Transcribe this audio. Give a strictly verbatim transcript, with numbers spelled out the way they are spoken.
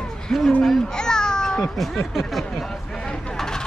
Hello.